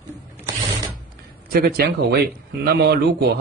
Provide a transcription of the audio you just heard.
这个剪口位，那么如果。